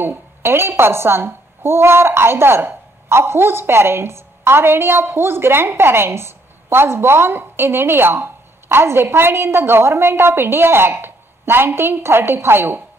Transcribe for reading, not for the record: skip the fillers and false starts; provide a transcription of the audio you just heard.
Any person who or either of whose parents or any of whose grandparents was born in India as defined in the Government of India Act 1935.